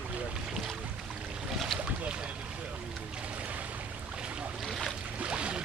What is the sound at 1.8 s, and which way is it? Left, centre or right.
Boat, right.